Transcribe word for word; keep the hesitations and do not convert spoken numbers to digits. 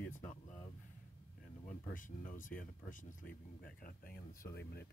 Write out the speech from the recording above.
It's not love. And the one person knows the other person is leaving, that kind of thing, and so they manipulate.